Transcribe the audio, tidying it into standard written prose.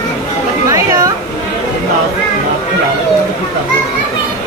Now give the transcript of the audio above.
Maira.